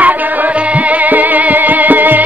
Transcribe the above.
रे।